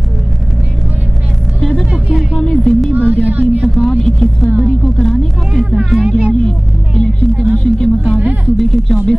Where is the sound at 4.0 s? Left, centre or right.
Centre.